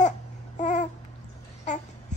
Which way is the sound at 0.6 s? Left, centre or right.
Left.